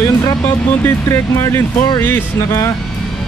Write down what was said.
Yung drop out Bunti Trek Marlin 4 is naka